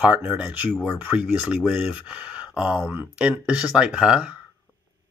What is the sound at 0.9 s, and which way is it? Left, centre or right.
Speech, right.